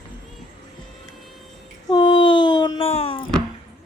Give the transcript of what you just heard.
ও না।